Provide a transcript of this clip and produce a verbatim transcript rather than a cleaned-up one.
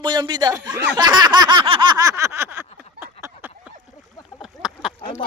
Boy ang bida.